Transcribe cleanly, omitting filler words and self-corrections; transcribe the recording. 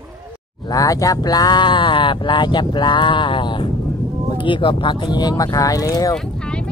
ปลาจ้าปลา ปลาจ้าปลา เมื่อกี้ก็ผักกระเยงมาขายแล้ว